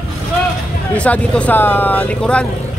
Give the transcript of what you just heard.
Isa dito sa likuran.